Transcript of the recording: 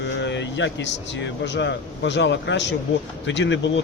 Якість бажала краще, бо тоді не було.